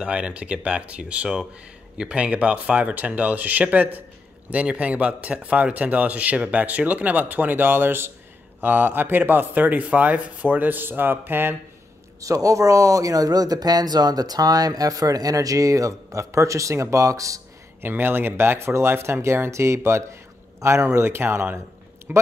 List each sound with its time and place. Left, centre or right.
0.0 s speech: centre
12.2 s speech: right
17.8 s speech: right
22.1 s speech: right